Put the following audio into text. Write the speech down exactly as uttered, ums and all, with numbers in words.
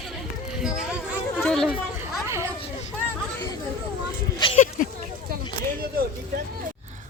চলো।